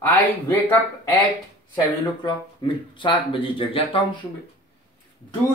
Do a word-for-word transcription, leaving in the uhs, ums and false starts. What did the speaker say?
I wake up at seven o'clock, मैं सात बजे जग जाता हूँ सुबह। Do.